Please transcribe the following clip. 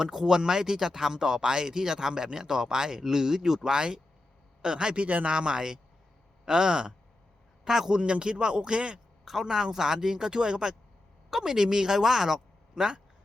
มันควรไหมที่จะทำต่อไปที่จะทำแบบนี้ต่อไป หรือหยุดไว้ ให้พิจารณาใหม่ ถ้าคุณยังคิดว่าโอเคเขาน่าสงสารจริงก็ช่วยเขาไป ก็ไม่ได้มีใครว่าหรอกนะ